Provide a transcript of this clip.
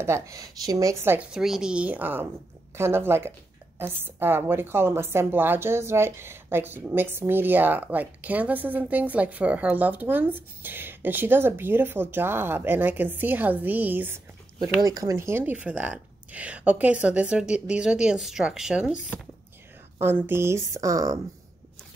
That she makes like 3D, kind of like, what do you call them, assemblages, right? Like mixed media, like canvases and things like for her loved ones. And she does a beautiful job, and I can see how these would really come in handy for that. Okay, so these are the instructions on these.